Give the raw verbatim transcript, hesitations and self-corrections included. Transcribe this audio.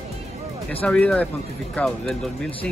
Esa vida de pontificado del dos mil cinco.